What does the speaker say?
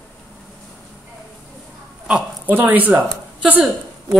哦，我懂你意思了，就是。我。